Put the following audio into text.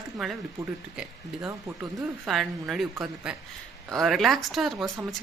மேலே இப்படி போட்டுட்ருக்கேன். இப்படி தான் போட்டு வந்து ஃபேன் முன்னாடி உட்காந்துப்பேன். ரிலாக்ஸ்டாக இருக்கும். சமைச்சு.